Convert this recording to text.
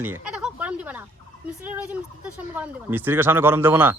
নিয়ে। এই দেখো গরম দিবা না, মিস্ত্রি রয়েছে, মিস্ত্রিদের সামনে গরম দিবা না। মিস্ত্রিকে সামনে গরম দেবো না।